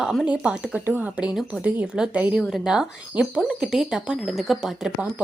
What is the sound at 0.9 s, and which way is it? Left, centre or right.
Speech, right.